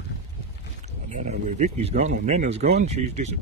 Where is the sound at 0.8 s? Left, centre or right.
Right.